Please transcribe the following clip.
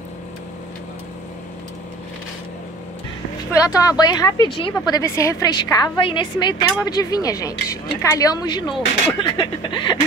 Fui lá tomar banho rapidinho pra poder ver se refrescava e nesse meio tempo, adivinha, gente, encalhamos de novo.